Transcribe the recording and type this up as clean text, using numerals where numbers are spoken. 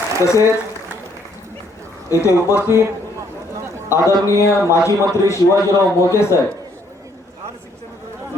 तसेच येथे उपस्थित आदरणीय माजी मंत्री शिवाजीराव मोघे साहेब.